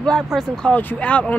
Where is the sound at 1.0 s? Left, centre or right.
Left.